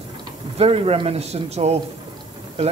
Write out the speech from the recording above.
Very reminiscent of